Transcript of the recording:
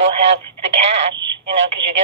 Will have the cash, because you get.